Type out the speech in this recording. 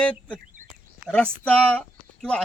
रस्ता किंवा.